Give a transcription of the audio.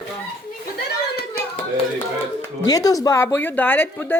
Діду з бабою дарять подарунок.